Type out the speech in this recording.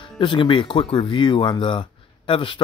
This is going to be a quick review on the Evistr